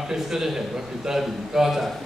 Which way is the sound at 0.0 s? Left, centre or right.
Centre.